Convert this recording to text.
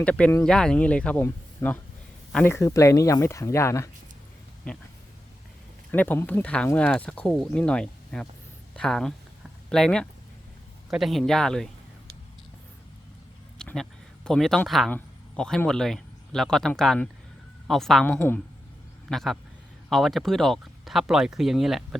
มันจะเป็นหญ้าอย่างนี้เลยครับผมเนาะ อันนี้คือแปลงนี้ยังไม่ถางหญ้านะ เนี่ย อันนี้ผมเพิ่งถางเมื่อสักครู่นิดหน่อยนะครับ ถางแปลงเนี้ย ก็จะเห็นหญ้าเลย เนี่ยผมจะต้องถางออกให้หมดเลย แล้วก็ทำการ เอาฟางมาห่ม นะครับ เอาวัชพืชออกถ้าปล่อยคืออย่างนี้แหละ